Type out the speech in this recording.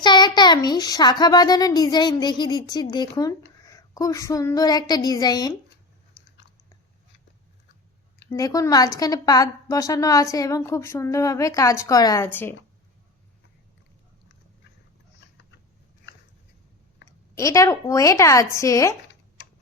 আর একটা আমি শাখা বাঁধানো ডিজাইন দেখিয়ে দিচ্ছি। দেখুন খুব সুন্দর একটা ডিজাইন। দেখুন মাঝখানে পাত বসানো আছে এবং খুব সুন্দরভাবে কাজ করা আছে। এটার ওয়েট আছে।